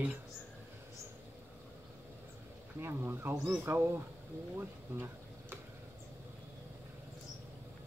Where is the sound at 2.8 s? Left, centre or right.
Right.